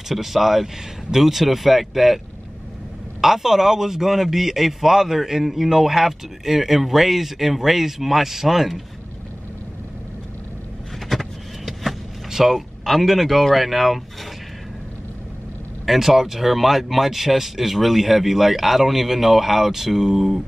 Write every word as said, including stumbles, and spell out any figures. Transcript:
To the side due to the fact that I thought I was gonna be a father and, you know, have to and, and raise and raise my son. So I'm gonna go right now and talk to her. My my chest is really heavy. Like, I don't even know how to.